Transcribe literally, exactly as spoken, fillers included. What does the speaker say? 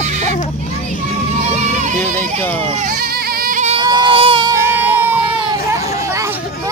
Here they come.